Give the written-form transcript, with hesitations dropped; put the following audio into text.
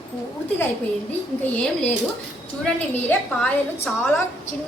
పూర్తిగా అయిపోయింది, ఇంకా ఏం లేదు. చూడండి మీరే, పాయలు చాలా చిన్న.